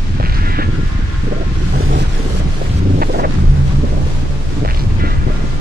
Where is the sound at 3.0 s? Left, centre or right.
Right.